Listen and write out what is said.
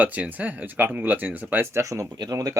Change, হ্যাঁ, ওই কার্টুনগুলো change আছে। প্রাইস 490। এটার মধ্যে।